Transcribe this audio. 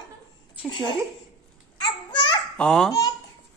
چی چی؟ آه.